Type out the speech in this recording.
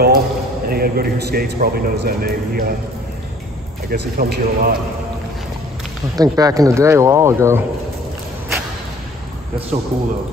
Anybody who skates probably knows that name. I guess he comes here a lot. I think back in the day, a while ago. That's so cool though.